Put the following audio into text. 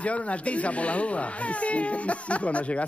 Llevar una tiza por las dudas. Sí, cuando llegás.